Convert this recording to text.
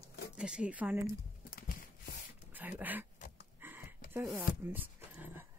Just keep finding photo albums.